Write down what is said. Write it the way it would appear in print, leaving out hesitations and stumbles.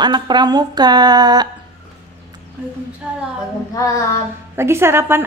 Anak pramuka. Waalaikumsalam. Waalaikumsalam. Lagi sarapan.